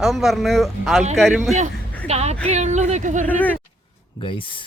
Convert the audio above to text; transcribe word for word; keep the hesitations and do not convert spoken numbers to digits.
അവൻ പറഞ്ഞു ആൾക്കാരും കാക്കയുള്ളൂ എന്നൊക്കെ പറഞ്ഞു. ഗൈസ്.